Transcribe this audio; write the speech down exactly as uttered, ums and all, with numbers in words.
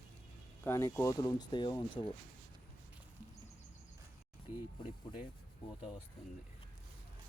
కానీ కోతులు ఉంచుతాయో ఉంచవో. ఇప్పుడిప్పుడే పూత వస్తుంది.